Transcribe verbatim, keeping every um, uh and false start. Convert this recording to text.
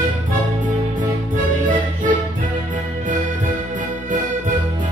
Only marching band.